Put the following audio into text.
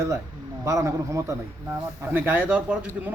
যায়, বাড়ানোর কোনো ক্ষমতা নাই। না, আমার আপনি গায়ে দেওয়ার পর যদি মনে